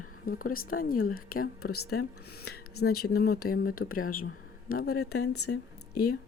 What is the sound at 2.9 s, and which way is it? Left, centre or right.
Speech, left.